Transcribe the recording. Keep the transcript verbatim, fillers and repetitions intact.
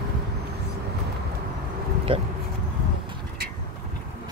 כן.